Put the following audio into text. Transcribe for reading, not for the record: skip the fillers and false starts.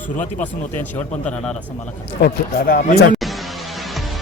सुरुवातीपासून होते आणि शेवटपर्यंत राहणार असं मला खात्री. ओके.